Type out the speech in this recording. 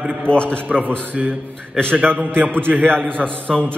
Abre portas para você. É chegado um tempo de realização, de